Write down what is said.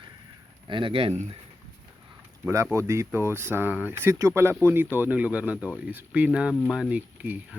And again, mula po dito sa sitio pala po nito ng lugar na to is Pinamaniquihan.